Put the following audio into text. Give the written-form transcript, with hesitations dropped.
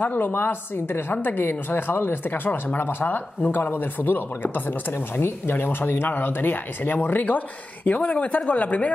Lo más interesante que nos ha dejado, en este caso, la semana pasada. Nunca hablamos del futuro, porque entonces no estaríamos aquí, ya habríamos adivinado la lotería y seríamos ricos. Y vamos a comenzar con la primera.